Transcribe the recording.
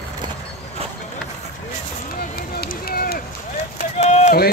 Kolejny.